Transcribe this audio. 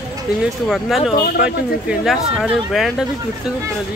നിങ്ങൾക്ക് വന്നാൽ ഉറപ്പായിട്ടും നിങ്ങൾക്ക് എല്ലാ സാധനവും വേണ്ടത് കിട്ടുന്നു.